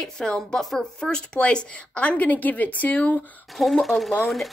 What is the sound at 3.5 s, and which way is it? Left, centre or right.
Speech, centre.